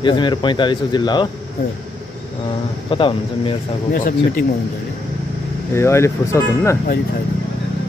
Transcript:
यो चाहिँ मेरो 45औँ जिल्ला हो। कता हुनुहुन्छ मेयर साहब? मेयर साहब मिटिङमा हुनुहुन्छ अहिले। ए, अहिले फुर्सद हुन्न? अहिले छैन।